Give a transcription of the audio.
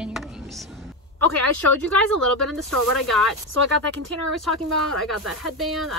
Okay, I showed you guys a little bit in the store what I got. So I got that container I was talking about. I got that headband.